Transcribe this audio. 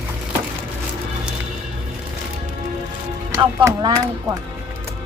เอากล่องล่างดีกว่า